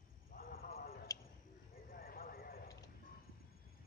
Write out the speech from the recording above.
வாங்கம்மா வாங்க, வெங்காயமா வெங்காயம்.